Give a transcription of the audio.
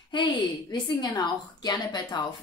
Hey, wir singen auch gerne bei Taufen.